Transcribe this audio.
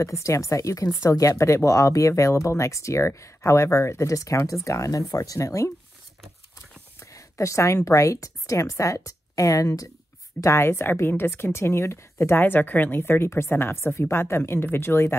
But the stamp set you can still get, but it will all be available next year. However, the discount is gone, unfortunately. The Shine Bright stamp set and dies are being discontinued. The dies are currently 30% off. So if you bought them individually,